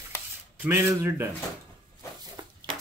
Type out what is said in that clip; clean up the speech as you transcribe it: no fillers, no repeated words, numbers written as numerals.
Tomatoes are done.